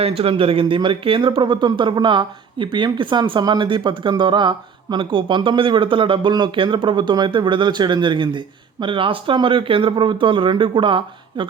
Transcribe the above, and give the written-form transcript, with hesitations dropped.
కేటాయించడం జరిగింది. మరి కేంద్ర ప్రభుత్వం తరపున ఈ పిఎం కిసాన్ సమ్మాన్ నిధి పథకం ద్వారా మనకు 19 విడతల డబ్బులను కేంద్ర ప్రభుత్వం అయితే విడుదల చేయడం జరిగింది. మరి రాష్ట్ర మరియు కేంద్ర ప్రభుత్వాలు రెండు కూడా ఈ యొక్క